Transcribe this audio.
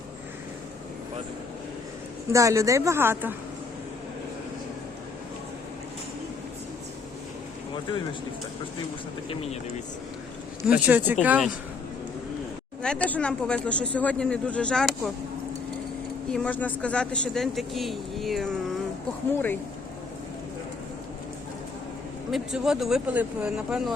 Да, людей багато. Може, ти візьмеш ліфт, так? Просто ти будеш на таке міні дивитися. Ну що, цікаво. Знаєте, що нам повезло, що сьогодні не дуже жарко. І можна сказати, що день такий похмурий. Ми б цю воду випили б, напевно,